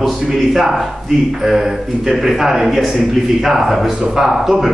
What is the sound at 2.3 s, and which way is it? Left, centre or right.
Speech, centre.